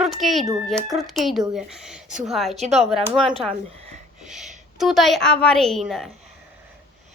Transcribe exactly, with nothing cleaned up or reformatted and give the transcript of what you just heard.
Krótkie i długie, krótkie i długie. Słuchajcie, dobra, wyłączamy. Tutaj awaryjne.